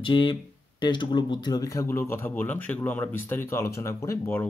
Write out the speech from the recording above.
যে টেস্টগুলো, বুদ্ধির অভীক্ষাগুলোর কথা বললাম, সেগুলো আমরা বিস্তারিত আলোচনা করে বড়।